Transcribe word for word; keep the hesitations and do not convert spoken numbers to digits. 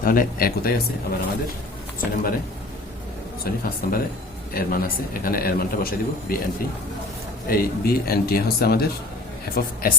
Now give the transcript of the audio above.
তাহলে এ কোথায় আছে? আবার আমাদের ছয় নম্বরে, সরি, পাঁচ নম্বরে এর মান আছে। এখানে এর মানটা বসাই দিব, B N T. এই B N T হচ্ছে আমাদের F of S.